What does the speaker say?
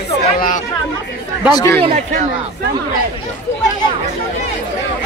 Don't give me on that camera. Don't do that.